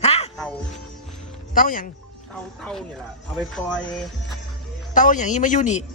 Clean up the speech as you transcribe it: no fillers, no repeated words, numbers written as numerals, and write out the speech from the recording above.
ฮะ เต่า เต้าหยัง เต่า เต่านี่แหละ เอาไปปล่อย เต่าหยังอีมาอยู่นี่